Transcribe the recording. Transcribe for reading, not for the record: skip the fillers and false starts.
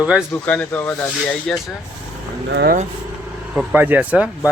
તો ગાઈસ, દુકાને તો હવે દાદી આવી ગયા છે અને પપ્પા જ્યાં છે.